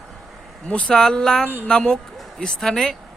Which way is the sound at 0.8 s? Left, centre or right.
Centre.